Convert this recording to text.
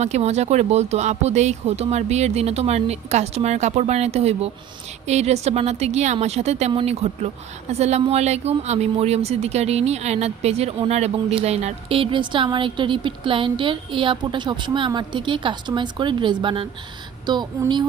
আমাকে মজা করে বলতো, আপু দেখো তোমার বিয়ের দিনও তোমার কাস্টমারের কাপড় বানাতে হইব। এই ড্রেসটা বানাতে গিয়ে আমার সাথে তেমনই ঘটলো। আসসালামু আলাইকুম, আমি মরিয়ম সিদ্দিকা রিনি, আয়নাত পেজের ওনার এবং ডিজাইনার। এই ড্রেসটা আমার একটা রিপিট ক্লায়েন্টের। এই আপুটা সবসময় আমার থেকে কাস্টমাইজ করে ড্রেস বানান। তো উনি।